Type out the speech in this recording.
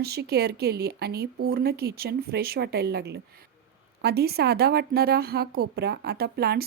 Care केली आणि पूर्ण किचन फ्रेश वाटायला लागलं. आधी साधा वाटणारा हा कोपरा आता प्लांट्स.